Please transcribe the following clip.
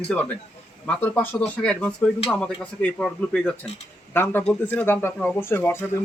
নিতে পারবেন। মাত্র 510 টাকা অ্যাডভান্স করে কিন্তু আমাদের কাছ থেকে এই প্রোডাক্টগুলো পেয়ে যাচ্ছেন। দামটা বলতেছি না, দামটা আপনারা অবশ্যই হোয়াটসঅ্যাপে।